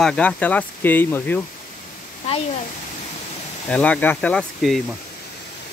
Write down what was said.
Lagarta, elas queimam, viu? Tá aí, ó. É lagarta, elas queimam.